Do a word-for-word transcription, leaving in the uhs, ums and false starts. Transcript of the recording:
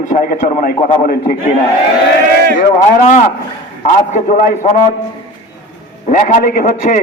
শাইখে চরমনাই। কথা বলেন ঠিক কিনা? প্রিয় ভাইরা, আজকে জুলাই সনদ লেখালেখি হচ্ছে।